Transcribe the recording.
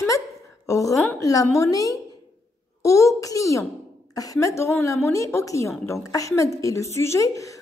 Rend la monnaie au client. Ahmed rend la monnaie au client. Donc Ahmed est le sujet.